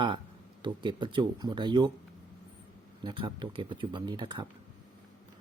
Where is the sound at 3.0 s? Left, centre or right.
Centre.